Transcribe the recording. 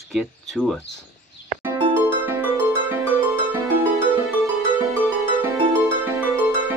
Get to it.